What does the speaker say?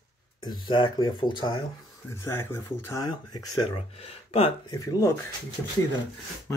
Exactly a full tile, exactly a full tile, etc. But if you look, you can see that my